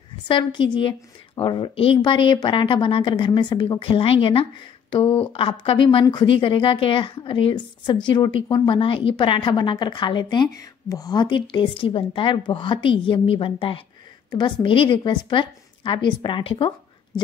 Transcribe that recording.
सर्व कीजिए। और एक बार ये पराठा बनाकर घर में सभी को खिलाएंगे ना, तो आपका भी मन खुद ही करेगा कि अरे सब्जी रोटी कौन बनाए, ये पराठा बनाकर खा लेते हैं। बहुत ही टेस्टी बनता है और बहुत ही यम्मी बनता है। तो बस मेरी रिक्वेस्ट पर आप इस पराठे को।